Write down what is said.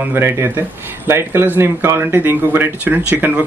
Variety అయితే. Light colours ఏం కావాలంటే ఇది ఇంకొక వెరైటీ చూడండి, చికెన్ వర్క్.